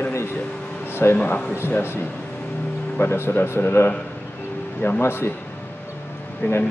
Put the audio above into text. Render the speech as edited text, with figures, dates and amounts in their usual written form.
Indonesia. Saya mengapresiasi kepada saudara-saudara yang masih dengan.